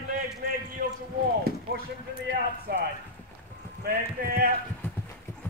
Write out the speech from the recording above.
Leg, leg, heel to wall. Push him to the outside. Leg there.